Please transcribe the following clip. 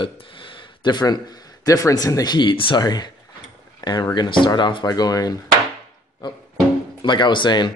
Difference in the heat, sorry. And we're going to start off by going, oh, like I was saying.